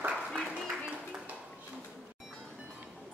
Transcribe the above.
Preeti.